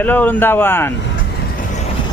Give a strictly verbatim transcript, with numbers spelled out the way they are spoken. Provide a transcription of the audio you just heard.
Hello Vrindavan.